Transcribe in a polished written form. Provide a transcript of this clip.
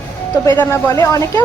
তো বেদানা বলে, অনেকে।